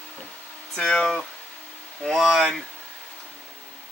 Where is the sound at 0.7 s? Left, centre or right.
Left.